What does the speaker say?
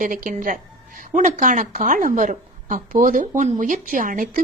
இருக்கின்றாய். உனக்கான காலம் வரும். அப்போது உன் முயற்சி அனைத்தும்.